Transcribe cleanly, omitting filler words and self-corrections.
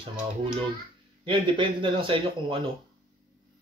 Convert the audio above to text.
Siya mahuhulog. Ngayon, depende na lang sa inyo kung ano.